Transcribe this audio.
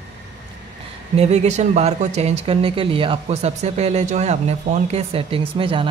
Navigation bar को change करने के लिए आपको सबसे पहले जो है अपने फ़ोन के सेटिंग्स में जाना।